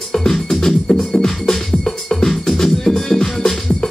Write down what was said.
(no speech)